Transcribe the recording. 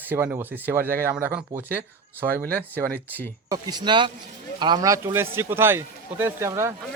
সেবা নেবো, সেই সেবার জায়গায় আমরা এখন পৌঁছে সবাই মিলে সেবা নিচ্ছি। তো কৃষ্ণা আর আমরা চলে এসেছি কোথায়? কোথায় এসেছি আমরা?